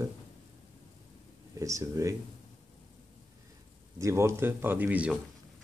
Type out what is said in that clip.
SV 10 volts par division.